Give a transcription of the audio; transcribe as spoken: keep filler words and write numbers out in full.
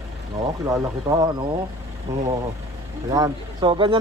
No, kilala kita, no? Oo. Ayan. So, ganyan.